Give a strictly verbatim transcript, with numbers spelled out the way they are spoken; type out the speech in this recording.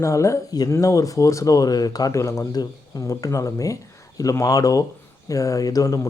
அதனால் என்ன ஒரு ஃபோர்ஸில் ஒரு காட்டு விலங்கு வந்து முட்டினாலுமே, இல்லை மாடோ எது வந்து.